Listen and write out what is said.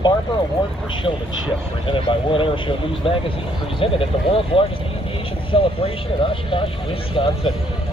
Barber Award for Showmanship, presented by World Airshow News Magazine, presented at the world's largest aviation celebration in Oshkosh, Wisconsin.